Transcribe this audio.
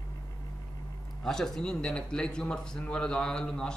10 سنين ده انك تلاقي tumor في سن ولد أقل من 10.